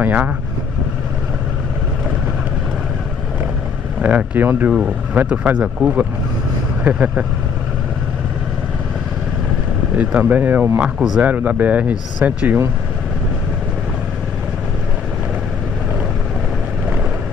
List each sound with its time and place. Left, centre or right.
0.0 s speech: centre
4.0 s speech: centre
9.9 s speech: centre